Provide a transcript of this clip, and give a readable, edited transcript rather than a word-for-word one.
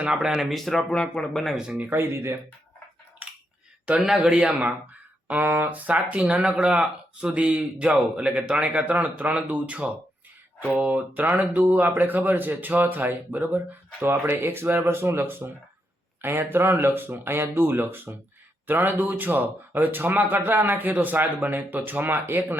આપણે આને મિશ્ર અપૂર્ણાંક પણ બનાવી શકીએ. કઈ રીતે? ત્રણના ઘડિયામાં 7થી નાનકડા સુધી જાઓ, એટલે કે 3 એકા 3, 3 દુ 6. તો 3 દુ આપણે ખબર છે 6 થાય, બરોબર? તો આપણે એક્સ બરાબર શું લખશું? અહીંયા 3 લખશું, અહીંયા દુ લખશું. 3 દુ 6. હવે 6માં કેટલા નાખીએ તો 7 બને? તો 6માં 1.